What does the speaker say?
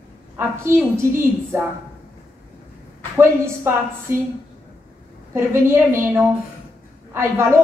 A chi utilizza quegli spazi per venire meno ai valori.